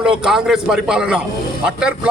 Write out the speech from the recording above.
కాంగ్రెస్ పరిపాలన అట్టర్.